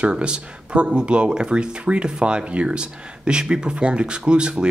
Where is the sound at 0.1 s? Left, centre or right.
Right.